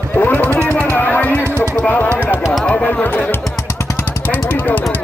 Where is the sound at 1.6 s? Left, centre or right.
Left.